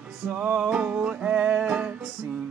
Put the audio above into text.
So it seems.